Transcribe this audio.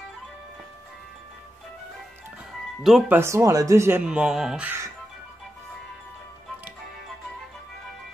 Donc passons à la deuxième manche.